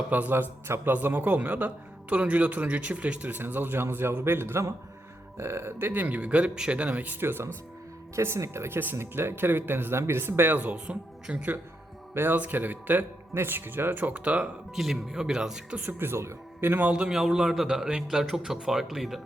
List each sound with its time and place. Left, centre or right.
0.1 s speech: right
6.5 s speech: centre
6.7 s speech: right
7.2 s speech: right
8.1 s speech: right
10.5 s speech: right
11.3 s speech: centre
12.1 s speech: right
14.8 s speech: centre
15.7 s speech: right
16.6 s speech: right
16.9 s speech: centre